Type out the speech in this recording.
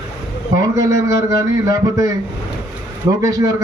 పవన్ కళ్యాణ్ గారు కానీ లేకపోతే లోకేష్ గారు.